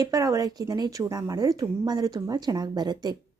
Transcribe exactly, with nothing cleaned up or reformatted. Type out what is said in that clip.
Paper ಅವಲಕ್ಕಿಯಿಂದನೇ ಚೂಡ ಮಾಡಿದ್ರೆ ತುಂಬ ಅಂದರೆ ತುಂಬ ಚೆನ್ನಾಗಿ ಬರುತ್ತೆ.